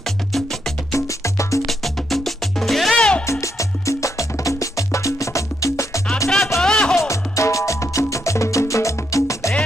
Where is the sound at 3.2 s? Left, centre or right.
Left.